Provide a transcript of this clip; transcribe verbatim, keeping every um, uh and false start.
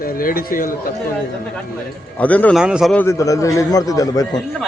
ಲೇಡೀಸಿಗೆಲ್ಲ ತಪ್ಪು. ಅದಂದ್ರೆ ನಾನು ಸರ್ವದಿದ್ದಲ್ಲ, ಅಲ್ಲಿ ಇದು ಮಾಡ್ತಿದ್ದಲ್ಲ ಬೈಕ್.